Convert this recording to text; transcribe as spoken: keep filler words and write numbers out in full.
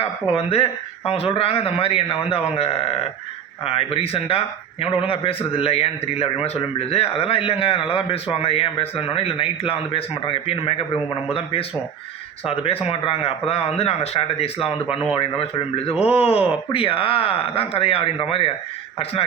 அப்போ வந்து அவங்க சொல்கிறாங்க, இந்த மாதிரி என்னை வந்து அவங்க இப்போ ரீசெண்டாக என்னோட ஒழுங்காக பேசுறது இல்லை, ஏன்னு தெரியல அப்படின்ற மாதிரி சொல்லும் பொழுது, அதெல்லாம் இல்லைங்க, நல்லா தான் பேசுவாங்க, ஏன் பேசலன்னொன்னே, இல்லை நைட்லாம் வந்து பேச மாட்டாங்க, எப்பயும் மேக்கப் ரிமூவ் பண்ணும்போது தான் பேசுவோம், ஸோ அது பேச மாட்றாங்க, அப்போ தான் வந்து நாங்கள் ஸ்ட்ராட்டஜிஸ்லாம் வந்து பண்ணுவோம் அப்படின்ற மாதிரி சொல்லும் பொழுது, ஓ அப்படியா, அதான் கதையா அப்படின்ற மாதிரி அர்ச்சனா.